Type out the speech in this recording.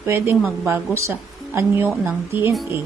Pwedeng magbago sa anyo ng DNA.